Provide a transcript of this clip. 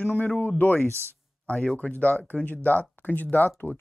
Número 2. Aí é o candidato.